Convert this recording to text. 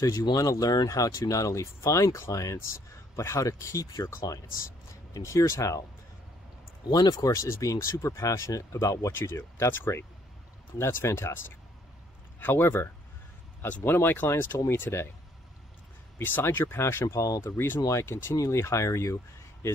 So do you want to learn how to not only find clients, but how to keep your clients? And here's how. One, of course, is being super passionate about what you do. That's great. And that's fantastic. However, as one of my clients told me today, besides your passion, Paul, the reason why I continually hire you is